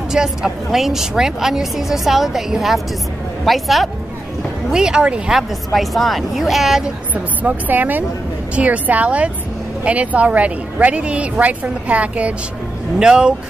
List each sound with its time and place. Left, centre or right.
0.1 s a woman's voice: centre
4.6 s speech: centre
5.7 s a woman's voice: centre
7.4 s a woman's voice: right; by 13.3 s centre